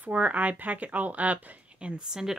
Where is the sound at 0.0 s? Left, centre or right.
Right.